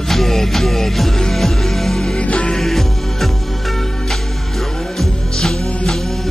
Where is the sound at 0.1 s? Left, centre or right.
Centre.